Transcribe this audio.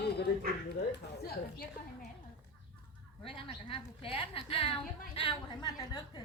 นี่ก็ได้กินอยู่ได้เขา เสื้อก็เก็บมาให้แม่ ไว้ทางนั้นก็ห้าผู้แขนทางอ้าวอ้าวให้มาแต่เด็ก.